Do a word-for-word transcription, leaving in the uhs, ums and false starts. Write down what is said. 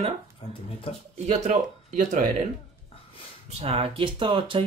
Fantimeto. Y otro, y otro Eren. O sea, aquí esto, Xavi.